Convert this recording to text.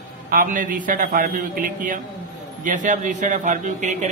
आपने reset FRP पे click किया। जैसे आप रीसेट FRP पे क्लिक करेंगे।